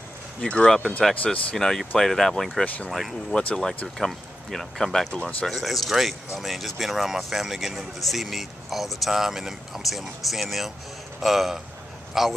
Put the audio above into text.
You grew up in Texas, you know, you played at Abilene Christian. Like, what's it like to come back to Lone Star State? It's great. I mean, just being around my family, getting them to see me all the time, and I'm seeing them. I